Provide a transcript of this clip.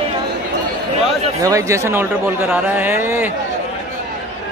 भाई Jason holder ball करा रहा है।